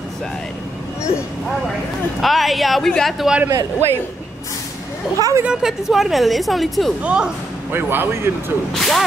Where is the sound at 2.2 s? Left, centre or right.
Centre.